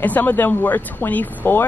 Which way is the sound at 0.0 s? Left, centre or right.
Left.